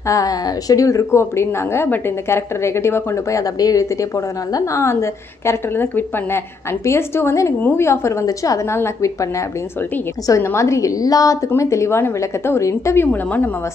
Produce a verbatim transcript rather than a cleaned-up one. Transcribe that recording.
Schedule இருக்கும் அப்படின்னாங்க. But இந்த கேரக்டர் நெகட்டிவாக கொண்டு போய் அதை அப்படியே இழுத்துட்டே போனதுனால தான் நான் அந்த கேரக்டர்ல தான் குவிட் பண்ணேன். And PS two வந்து எனக்கு மூவி ஆஃபர் வந்துச்சு, அதனால நான் குவிட் பண்ணேன் அப்படின்னு சொல்லிட்டு. ஸோ இந்த மாதிரி எல்லாத்துக்குமே தெளிவான விளக்கத்தை ஒரு இன்டர்வியூ மூலமாக நம்ம.